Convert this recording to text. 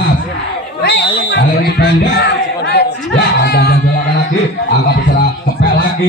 Kali ini pendek. Ya, ada yang silakan lagi. Angkat bicara cepet lagi.